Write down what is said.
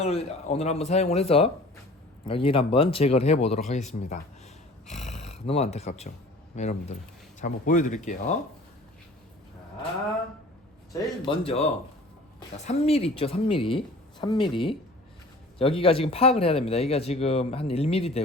오늘 한번 사용을 해서 여기를 한번 제거를 해 보도록 하겠습니다. 너무 안타깝죠, 여러분들. 자, 한번 보여드릴게요. 자, 제일 먼저 3mm 있죠, 3mm. 3mm. 여기가 지금 파악을 해야 됩니다. 여기가 지금 한 1mm.